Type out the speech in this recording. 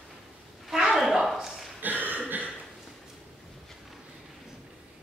Paradox.